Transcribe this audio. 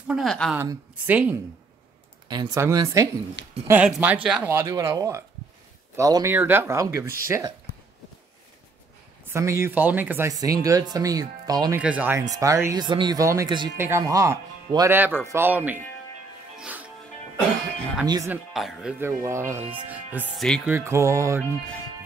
Want to sing. And so I'm going to sing. It's my channel. I'll do what I want. Follow me or don't. I don't give a shit. Some of you follow me because I sing good. Some of you follow me because I inspire you. Some of you follow me because you think I'm hot. Whatever. Follow me. I'm using them. I heard there was a secret chord.